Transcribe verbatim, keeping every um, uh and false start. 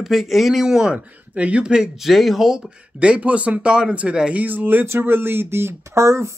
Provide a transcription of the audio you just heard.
Pick anyone and you pick J-Hope, they put some thought into that. He's literally the perfect.